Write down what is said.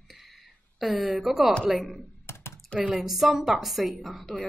嗰個000384啊，都係一。